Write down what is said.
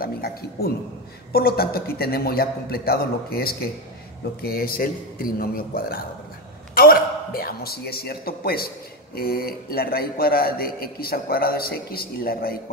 También aquí 1. Por lo tanto, aquí tenemos ya completado lo que es el trinomio cuadrado, ¿verdad? Ahora, veamos si es cierto, pues, la raíz cuadrada de x al cuadrado es x y la raíz